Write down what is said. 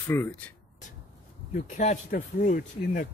Fruit. You catch the fruit in the